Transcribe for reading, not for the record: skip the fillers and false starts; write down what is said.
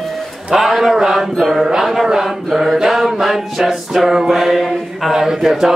I'm a rambler, I'm a rambler down Manchester way. I get